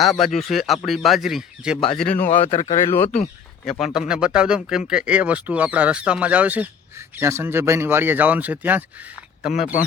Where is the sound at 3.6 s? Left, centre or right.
Centre.